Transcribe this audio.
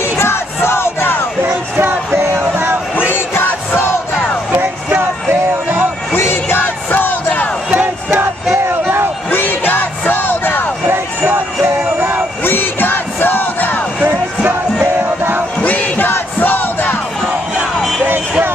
We got sold out. Banks got bailed out. We got sold out. Banks got bailed out. We got sold out. Banks got bailed out. We got sold out. Banks got bailed out. We got sold out. Banks got bailed out. We got sold out. Banks got